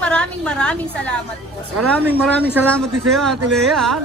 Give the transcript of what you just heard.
Maraming maraming salamat po. Maraming maraming salamat din sa iyo, Ate Lea.